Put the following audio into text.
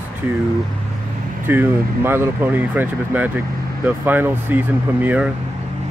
To My Little Pony Friendship is Magic, the final season premiere.